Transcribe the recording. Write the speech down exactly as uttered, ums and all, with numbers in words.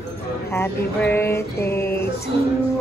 Happy birthday to